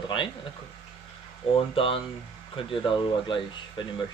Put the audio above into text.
Rein und dann könnt ihr darüber gleich, wenn ihr möchtet.